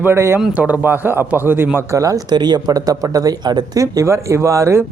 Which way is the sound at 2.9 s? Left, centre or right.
Right.